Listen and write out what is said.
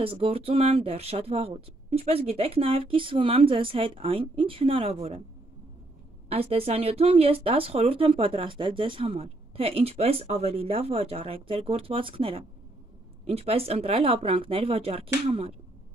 Գործում եմ դեռ շատ վաղուց։ Ինչպես գիտեք, նաև կիսվում եմ ձեզ հետ այն, ինչ հնարավոր է։ Այս տեսանյութում ես 10 խորհուրդ եմ պատրաստել ձեզ համար, թե ինչպես ավելի լավ վաճառեք ձեր գործվածքները, ինչպես ընտրել ապրանքներ վաճառքի համար։